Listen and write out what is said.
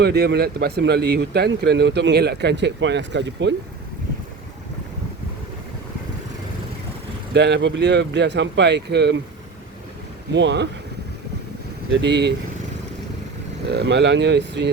Dia terpaksa melalui hutan kerana untuk mengelakkan checkpoint askar Jepun. Dan apabila beliau sampai ke Muar, jadi malangnya isterinya.